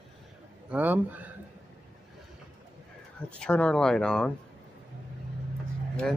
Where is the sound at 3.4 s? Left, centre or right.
Centre.